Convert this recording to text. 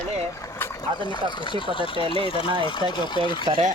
ಆಧುನಿಕ ಕೃಷಿ ಪದ್ಧತಿಯಲ್ಲಿ ಇದನ್ನು ಹೆಚ್ಚಾಗಿ ಉಪಯೋಗಿಸ್ತಾರೆ.